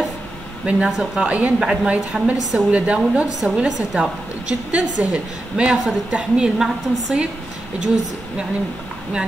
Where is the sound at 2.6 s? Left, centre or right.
Right.